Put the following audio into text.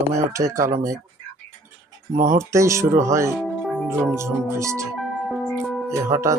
জমে ওঠে কালো মেঘ। মুহূর্তেই শুরু হয় রুমঝুম বৃষ্টি। এ হঠাৎ।